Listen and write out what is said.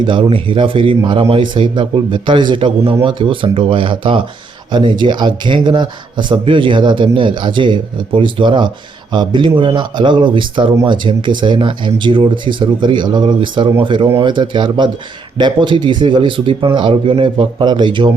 દારૂની હેરાફેરી, મારામારી સહિતના કુલ 42 જેટલા ગુનામાં તેઓ સંડોવાયા હતા. અને જે આ ગેંગના સભ્યો જે હતા તેમને આજે પોલીસ દ્વારા બિલીમોરાના અલગ અલગ વિસ્તારોમાં, જેમ કે શહેરના એમજી રોડથી શરૂ કરી અલગ અલગ વિસ્તારોમાં ફેરવવામાં આવ્યા હતા. ત્યારબાદ ડેપોથી તીસરી ગલી સુધી પણ આરોપીઓને પગપાળા લઈ જવામાં.